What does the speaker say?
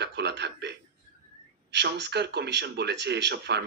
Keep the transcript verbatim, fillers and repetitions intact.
খোলা থাকবে। সংস্কার কমিশন বলেছে, এসব ফার্মে।